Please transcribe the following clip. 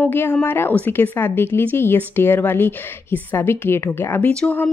हो गया हमारा। उसी के साथ देख लीजिए ये स्टेयर वाली हिस्सा भी क्रिएट हो गया। अभी जो हम